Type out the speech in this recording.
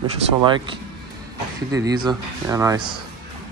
Deixa seu like, fideliza e é nóis.